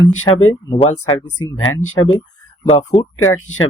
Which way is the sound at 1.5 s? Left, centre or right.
Left.